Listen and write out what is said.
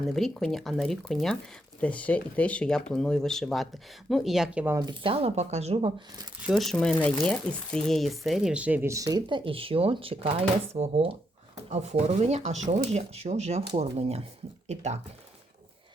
Не в рік коня, а на рік коня те ще і те, що я планую вишивати. Ну і як я вам обіцяла, покажу вам, що ж в мене є із цієї серії вже відшите і що чекає свого оформлення, а що вже оформлення. І так.